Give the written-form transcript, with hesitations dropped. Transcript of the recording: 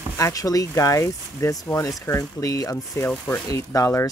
Actually, guys, this one is currently on sale for $8.